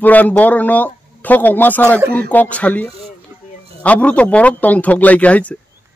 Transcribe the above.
Puran borokno thokokma sara kun kok salia. Aphuru to borok tongthok laikha hai se.